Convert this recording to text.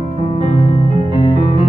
(no speech)